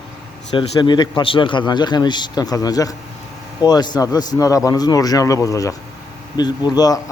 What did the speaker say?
Servis hem yedek parçadan kazanacak hem işçilikten kazanacak. O esnada da sizin arabanızın orijinalliği bozulacak. Biz burada